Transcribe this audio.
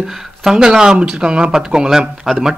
சங்கம்லாம் ஆரம்பிச்சிருக்காங்கன்னா பார்த்துக்கோங்களேன். அது மட்டும்.